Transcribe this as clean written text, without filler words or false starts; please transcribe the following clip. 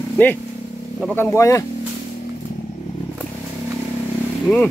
Nih, penampakan buahnya.